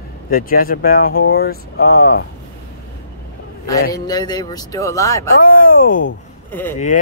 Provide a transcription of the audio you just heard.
The Jezebel whores. Oh. Yeah. I didn't know they were still alive. Oh! Yeah.